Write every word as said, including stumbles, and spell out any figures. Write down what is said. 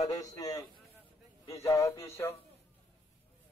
Bangladesh ni visa office.